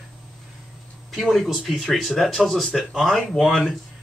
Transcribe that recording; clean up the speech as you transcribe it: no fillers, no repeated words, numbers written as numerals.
P1 equals P3. So that tells us that I1